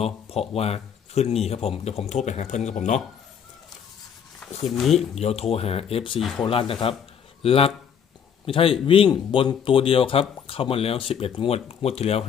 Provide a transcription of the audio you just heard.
เพราะว่าคืนนี้ครับผมเดี๋ยวผมโทรไปหาเพิ่นครับผมเนาะ คืนนี้เดี๋ยวโทรหา FC โคราชนะครับหลัก ไม่ใช่วิ่งบนตัวเดียวครับ เข้ามาแล้ว 11 งวด งวดที่แล้ว